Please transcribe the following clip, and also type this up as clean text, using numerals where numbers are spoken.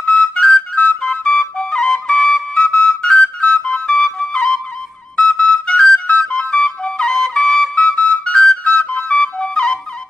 (no speech)